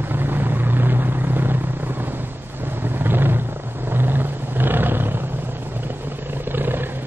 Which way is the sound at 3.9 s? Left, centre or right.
Right.